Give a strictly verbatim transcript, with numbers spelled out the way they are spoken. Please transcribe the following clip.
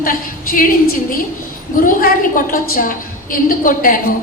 క్షీణించింది. గురువు గారిని కొట్టొచ్చా? ఎందుకు కొట్టాను?